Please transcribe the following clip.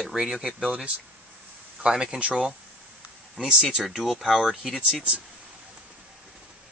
Radio capabilities, climate control, and these seats are dual powered heated seats.